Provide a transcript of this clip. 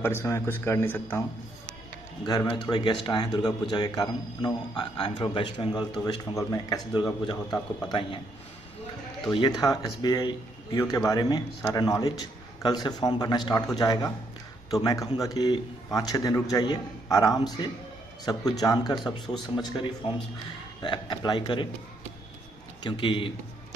पर इसमें मैं कुछ कर नहीं सकता हूँ। घर में थोड़े गेस्ट आए हैं दुर्गा पूजा के कारण। No, I am from West Bengal, तो वेस्ट बंगाल में कैसे दुर्गा पूजा होता है आपको पता ही है। तो ये था SBI PO के बारे में सारा नॉलेज। कल से फॉर्म भरना स्टार्ट हो जाएगा, तो मैं कहूँगा कि 5-6 दिन रुक जाइए, आराम से सब कुछ जानकर, सब सोच समझ कर ही फॉर्म्स अप्लाई करें, क्योंकि।